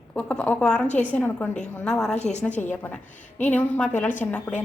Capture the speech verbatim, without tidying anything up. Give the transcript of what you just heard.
ఒక ఒక వారం చేశాను అనుకోండి, ఉన్న వారాలు చేసినా చెయ్యకపోయినా. నేను మా పిల్లలు చిన్నప్పుడే.